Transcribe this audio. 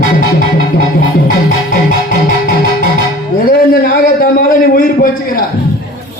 ஏதோ இந்த நாகத்தம்மால நீ உயிர் போச்சுக்கிற.